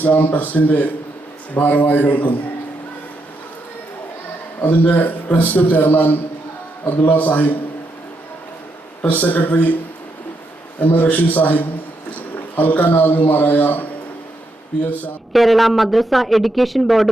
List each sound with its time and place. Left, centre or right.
0.0 s a man's voice: left
4.6 s a man's voice: left
9.0 s a man's voice: left
10.8 s a man's voice: left
15.3 s speech: centre